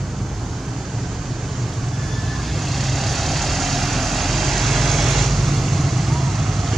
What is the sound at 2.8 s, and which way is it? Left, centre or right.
Vehicle, centre.